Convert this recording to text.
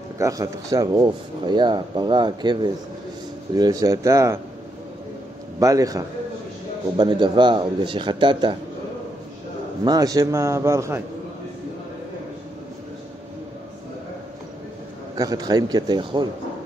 לקחת עכשיו עוף, חיה, פרה, כבש, בגלל שאתה בא לך, קורבן נדבה, או בגלל שחטאת, מה השם הבעל חי? לקחת חיים כי אתה יכול.